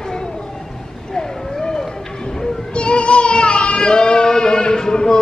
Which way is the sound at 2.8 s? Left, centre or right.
Left.